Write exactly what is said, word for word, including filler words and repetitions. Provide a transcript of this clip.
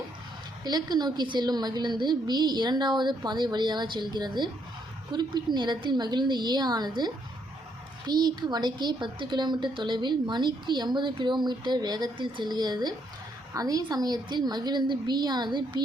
கிழக்கு நோக்கி செல்லும் மகிழுந்து பி இரண்டாவது பாதை வழியாக செல்கிறது. குறிப்பிட்ட நேரத்தில் மகிழுந்து ஏ ஆனது பிக்கு வடக்கே பத்து கிலோமீட்டர் தொலைவில் மணிக்கு எண்பது கிலோமீட்டர் வேகத்தில் செல்கிறது. அதே சமயத்தில் மகிழுந்து பி ஆனது பி.